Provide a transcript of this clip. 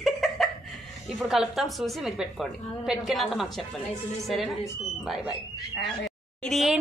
ఇప్పుడు కలుపుతాం, చూసి మీరు పెట్టుకోండి. పెట్టుకున్నాక మాకు చెప్పండి, సరేనా? Bye bye. ఇది.